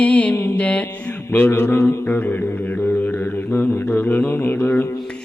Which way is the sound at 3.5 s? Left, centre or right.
Left.